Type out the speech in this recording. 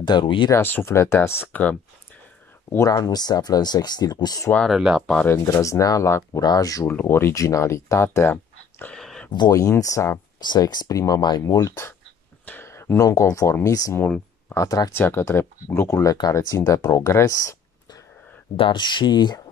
Dăruirea sufletească. Uranus se află în sextil cu Soarele, apare îndrăzneala, curajul, originalitatea, voința se exprimă mai mult, nonconformismul, atracția către lucrurile care țin de progres, dar și